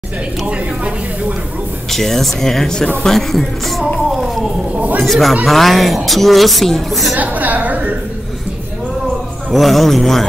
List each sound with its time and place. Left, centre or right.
1.9 s a woman's voice: centre
4.7 s speech: right
5.0 s a woman's voice: centre
7.2 s a woman's voice: right
9.5 s a woman's voice: centre